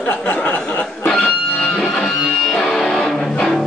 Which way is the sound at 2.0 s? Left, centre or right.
Centre.